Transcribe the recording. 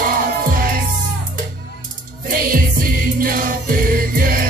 Flex. They ain't seen nothing yet.